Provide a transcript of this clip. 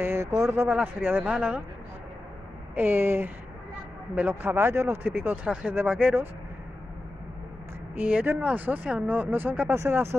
Córdoba, la Feria de Málaga. Ve los caballos, los típicos trajes de vaqueros, y ellos no asocian, no son capaces de asociar.